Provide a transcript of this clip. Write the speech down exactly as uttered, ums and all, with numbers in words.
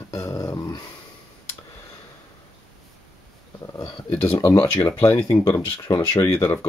Um, uh, it doesn't. I'm not actually gonna play anything, but I'm just gonna show you that I've got.